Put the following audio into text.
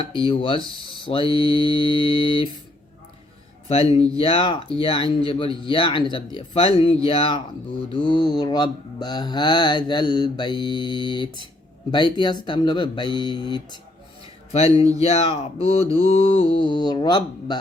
ওয়াস-সাইফ। ফালইয়া, ইয়া আইন জবর ইয়া, আইন চাপ দিয়ে ফালইয়াবুদু রাব্বা হাযাল বাইত। বাইতি আছে তাহলে হবে বাইত। ফালইয়াবুদু রাব্বা।